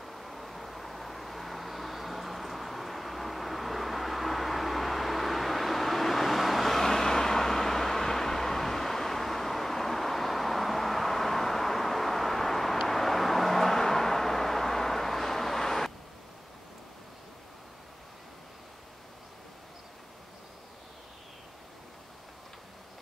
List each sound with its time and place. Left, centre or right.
0.0 s vehicle: centre